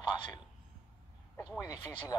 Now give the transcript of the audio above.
Fácil. Es muy difícil.